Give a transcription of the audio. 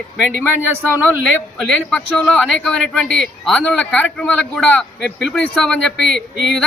మేము డిమాండ్ చేస్తా ఉన్నాం. లేని పక్షంలో అనేకమైనటువంటి ఆందోళన కార్యక్రమాలకు కూడా మేము పిలుపునిస్తామని చెప్పి ఈ విధంగా.